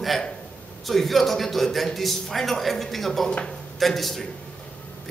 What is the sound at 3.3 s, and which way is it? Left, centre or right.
Speech, centre.